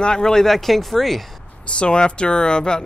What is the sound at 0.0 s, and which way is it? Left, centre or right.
Speech, centre.